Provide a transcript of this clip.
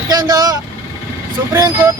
ముఖ్యంగా సుప్రీంకోర్టు.